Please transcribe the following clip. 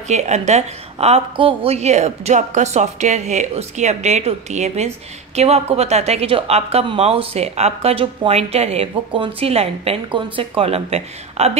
के अंदर आपको वो ये जो आपका सॉफ्टवेयर है उसकी अपडेट होती है, मीन्स कि वो आपको बताता है कि जो आपका माउस है, आपका जो पॉइंटर है वो कौन सी लाइन पे है, कौन से कॉलम पे। अभी।